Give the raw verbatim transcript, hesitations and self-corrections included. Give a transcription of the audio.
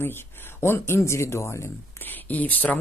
Он индивидуален. И все равно.